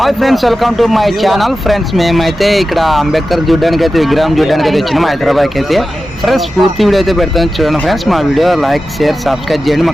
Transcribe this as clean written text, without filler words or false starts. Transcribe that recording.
Hi friends, welcome to my channel. Friends, మేమైతే ఇక్కడ అంబేద్కర్ చూడడానికి అయితే, విగ్రహం చూడడానికి అయితే వచ్చినాం హైదరాబాద్కి అయితే. ఫ్రెండ్స్, పూర్తి వీడియో అయితే పెడతాను చూడండి. ఫ్రెండ్స్, మా video like, share, subscribe చేయండి. మా.